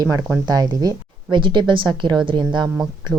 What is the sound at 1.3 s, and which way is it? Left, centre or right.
A woman's voice, right.